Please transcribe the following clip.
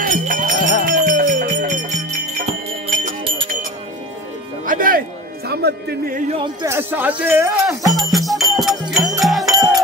அடே சமத்து நீயும் பேசாதே.